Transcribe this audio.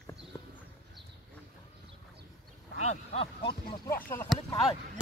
تعال، ها حط، ما تروحش ولا خليك معايا.